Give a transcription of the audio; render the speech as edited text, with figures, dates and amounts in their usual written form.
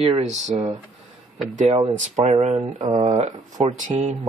Here is a Dell Inspiron 14.